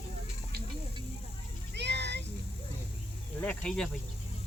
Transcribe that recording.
લે, ખાઈ જા ભાઈ.